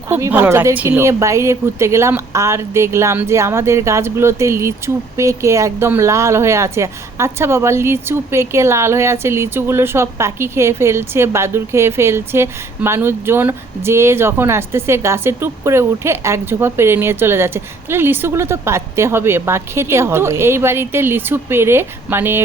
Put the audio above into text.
খুব ভালো লাগছিল। বাচ্চাদেরকে নিয়ে বাইরে ঘুরতে গেলাম আর দেখলাম যে আমাদের গাছগুলোতে লিচু পেকে একদম লাল হয়ে আছে। আচ্ছা বাবা, লিচু পেকে লাল হয়ে আছে, লিচুগুলো সব পাখি খেয়ে ফেলছে, বাদুড় খেয়ে ফেলছে, মানুষজন যে যখন আসতেছে গাছে টুপ করে উঠে এক ঝোপা পেরে নিয়ে চলে যাচ্ছে। তাহলে লিচুগুলো তো পাততে হবে বা খেতে হবে। এই বাড়িতে লিচু পেরে মানে।